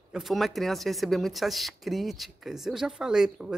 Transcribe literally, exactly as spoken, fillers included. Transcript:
Eu fui uma criança de receber muitas críticas. Eu já falei para